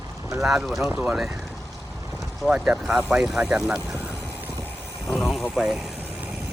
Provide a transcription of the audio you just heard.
มันลาไปหมดทั้งตัวเลย เพราะว่าจัดขาไปขาจัดหนัก น้องๆเขาไป